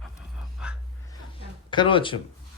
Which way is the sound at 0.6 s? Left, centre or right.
Centre.